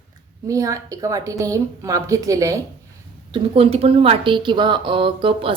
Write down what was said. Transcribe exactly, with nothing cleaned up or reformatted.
मी ह्या एका वाटीने हे माप घेतलेलं आहे. तुम्ही कोणती पण वाटी किंवा कप.